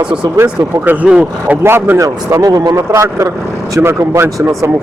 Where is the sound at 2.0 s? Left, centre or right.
Right.